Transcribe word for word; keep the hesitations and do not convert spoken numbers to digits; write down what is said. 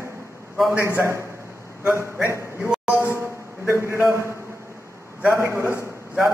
from the exile. Because when he was in the period of Tsar Nicholas, Tsar.